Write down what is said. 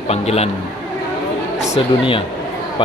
Panggilan Sedunia.